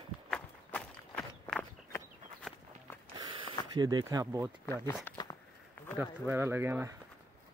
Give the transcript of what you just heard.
ये देखें आप, बहुत ही प्यारी दरख्त वगैरह लगे हुए हैं।